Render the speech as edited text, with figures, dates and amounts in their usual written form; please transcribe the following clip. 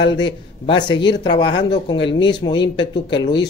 Va a seguir trabajando con el mismo ímpetu que lo hizo.